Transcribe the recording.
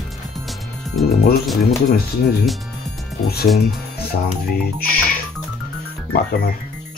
За да можете да имате наистина един вкусен сандвич. Махаме.